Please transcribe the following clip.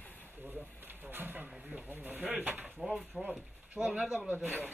Şey, çuval, çuval. Çuval nerede bulacağız?